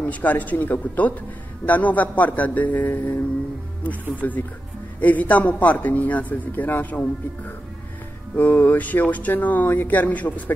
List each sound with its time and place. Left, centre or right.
0.0 s speech: centre
8.4 s speech: left